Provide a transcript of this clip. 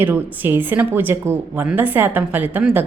మీరు చేసిన పూజకు 100% ఫలితం.